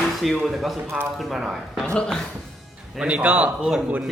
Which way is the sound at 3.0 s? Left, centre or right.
Centre.